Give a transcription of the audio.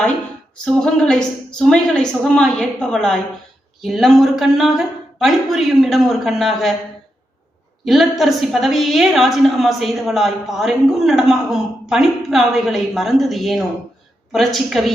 சுமைகளை சுகமாய் ஏற்பவளாய், இல்லம் ஒரு கண்ணாக, பணிபுரியும் இடம் ஒரு கண்ணாக, இல்லத்தரசி பதவியையே ராஜினாமா செய்தவளாய் பாரெங்கும் நடமாகும் பணிப்பாவைகளை மறந்தது ஏனோ? புரட்சிக்கவி.